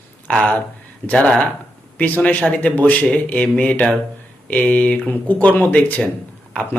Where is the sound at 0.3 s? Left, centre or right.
Centre.